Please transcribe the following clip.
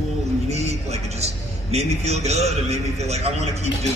And unique. Like, it just made me feel good. It made me feel like I want to keep doing.